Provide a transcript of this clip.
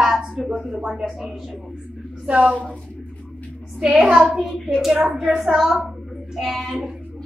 Paths to go to the one destination. So stay healthy, take care of yourself, and